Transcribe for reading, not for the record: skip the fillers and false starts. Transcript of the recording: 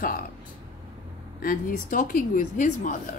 Card. And he's talking with his mother.